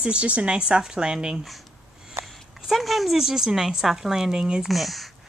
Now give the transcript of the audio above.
It's just a nice soft landing. Sometimes it's just a nice soft landing, isn't it?